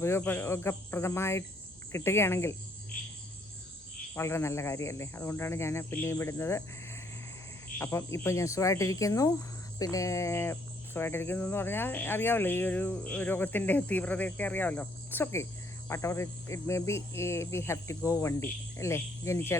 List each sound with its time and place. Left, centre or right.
0.0 s speech: centre
4.1 s speech: centre